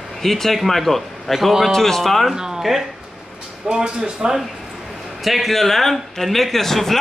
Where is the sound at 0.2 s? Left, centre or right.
Centre.